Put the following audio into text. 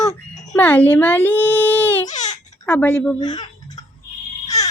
মালে মালে, আবালে বাবলে।